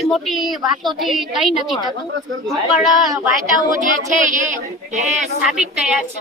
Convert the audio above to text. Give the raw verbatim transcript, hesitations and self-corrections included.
મોટી વાતોથી કંઈ નથી થતું. રોકડ વાયદાઓ જે છે એ એ સાબિત થયા છે.